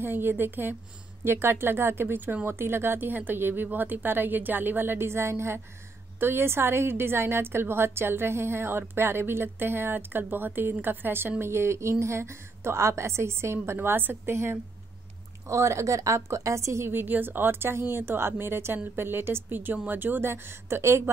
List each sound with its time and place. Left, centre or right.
0.0 s a woman's voice: right